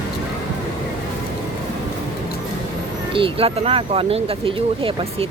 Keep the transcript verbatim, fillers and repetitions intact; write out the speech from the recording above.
อีกรัตนากรหนึ่งก็สิอยู่เทพประสิทธิ์